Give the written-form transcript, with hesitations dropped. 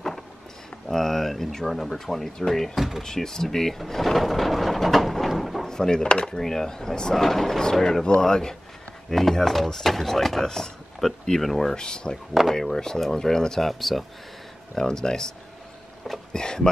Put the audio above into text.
In drawer number 23, which used to be funny, the Brick Arena I saw started a vlog, and he has all the stickers like this, but even worse, like way worse. So that one's right on the top, so that one's nice.